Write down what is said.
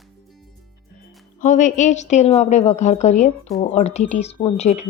હવે એ જ તેલમાં આપણે વઘાર કરીએ તો અડધી ટીસ્પૂન જેટલું.